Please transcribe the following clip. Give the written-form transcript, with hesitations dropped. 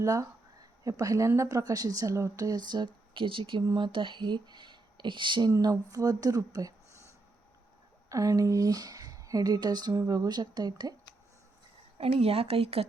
ला हे पहिल्यांदा प्रकाशित झालं होतं. याची किंमत आहे 190 रुपये. आणि हे डिटेल्स तुम्ही बघू शकता इथे. आणि या काही.